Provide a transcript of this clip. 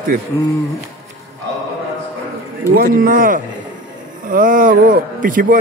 Уонна бу пищевой.